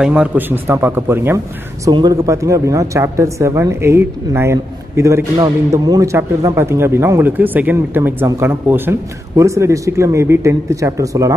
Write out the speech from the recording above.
5 mark questions தான் பார்க்க போகிறீங்க. ஸோ உங்களுக்கு பார்த்தீங்க அப்படின்னா சாப்டர் 7, 8, 9 இது வரைக்கும் தான் வந்து இந்த 3 சாப்டர் தான் பார்த்தீங்க அப்படின்னா உங்களுக்கு செகண்ட் மிட்டம் எக்ஸாமுக்கான போர்ஷன். ஒரு சில டிஸ்ட்ரிக்டில் maybe 10th chapter சொல்லலாம்.